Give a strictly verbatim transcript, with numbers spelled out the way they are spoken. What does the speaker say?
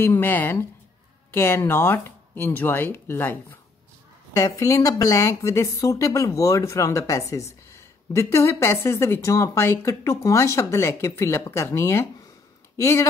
Man cannot enjoy life. Fill in the blank with a suitable word from the passage. دتے ہوئے passage دے وچوں آپاں اک ڈھکواں شبد لے کے فل اپ کرنی ہے۔ ایہہ جیہڑا۔